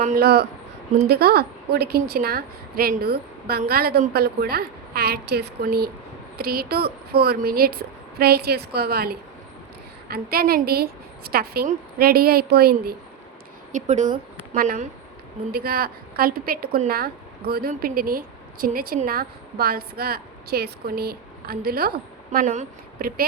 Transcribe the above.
ముందుగా ఉడికించిన 2 బంగాళదుంపలు కూడా యాడ్ చేసుకొని 3 to 4 minutes fry చేసుకోవాలి. అంతేనండి, స్టఫింగ్ రెడీ అయిపోయింది. ఇప్పుడు మనం ముందుగా కలిపి పెట్టుకున్న గోధుమ పిండిని చిన్న చిన్న బాల్స్గా చేసుకొని అందులో మనం ప్రిపేర్.